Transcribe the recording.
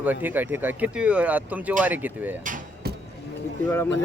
बरं, ठीक आहे, ठीक आहे. किती तुमची वारी किती वेळ आहे? किती वेळा म्हणजे?